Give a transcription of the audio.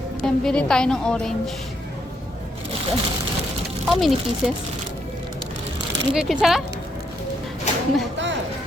Ayan, bili tayo ng orange. Ito. How many pieces? 이거 괜찮아?